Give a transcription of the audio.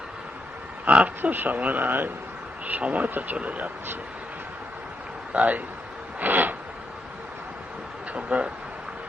আর তো সময় নাই, সময় তো চলে যাচ্ছে। তাই তোমরা।